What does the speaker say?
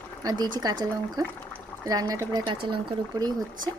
আর দিয়েছি কাঁচা লঙ্কা। রান্নাটা প্রায় কাঁচা লঙ্কার উপরেই হচ্ছে।